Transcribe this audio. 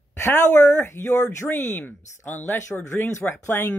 Power your dreams. Unless your dreams were playing